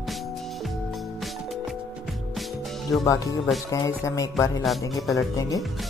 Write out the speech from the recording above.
जो बाकी के बच गए हैं इसे हम एक बार हिला देंगे, पलट देंगे।